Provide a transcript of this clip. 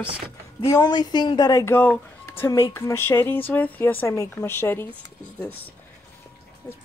The only thing that I go to make machetes with, yes, I make machetes, is this. It's